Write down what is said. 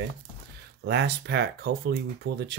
Last pack. Hopefully we pull the